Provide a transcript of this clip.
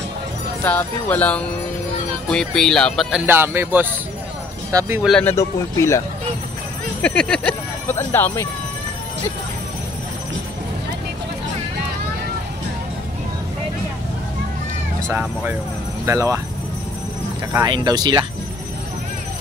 Sabi walang pumipila. Ba't ang dami, boss? Sabi wala na daw pumipila. Ba't ang dami? Kasama ko yung dalawa. Kakain daw sila.